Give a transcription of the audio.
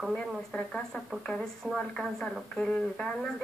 Comer nuestra casa porque a veces no alcanza lo que él gana.